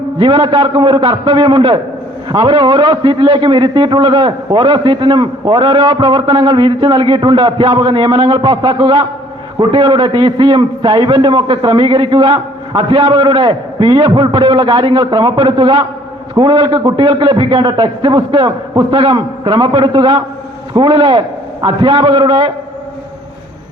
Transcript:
ജീവനക്കാർക്കും ഒരു കർത്തവ്യമുണ്ട്. അവരെ ഓരോ സീറ്റിലേക്കും ഇരുത്തിയിട്ടുള്ളത് ഓരോ സീറ്റിനും ഓരോരോ പ്രവർത്തനങ്ങൾ വീതിച്ചു നൽകിയിട്ടുണ്ട്. അധ്യാപക നിയമനങ്ങൾ പാസ്സാക്കുക, കുട്ടികളുടെ TCയും സ്റ്റൈപൻഡും ഒക്കെ ക്രമീകരിക്കുക, അധ്യാപകരുടെ PF ഉൾപ്പെടെയുള്ള കാര്യങ്ങൾ ക്രമപ്പെടുത്തുക, സ്കൂളുകൾക്ക് കുട്ടികൾക്ക് ലഭിക്കേണ്ട ടെക്സ്റ്റ് പുസ്തകം ക്രമപ്പെടുത്തുക, സ്കൂളിലെ അധ്യാപകരുടെ